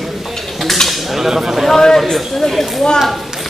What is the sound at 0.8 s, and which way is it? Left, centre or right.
Dishes, centre.